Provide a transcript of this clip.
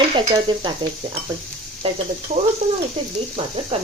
आणि त्याच्यामध्ये टाकायचं आपण त्याच्यामध्ये थोडंसं ना इथे मीठ मात्र कमी.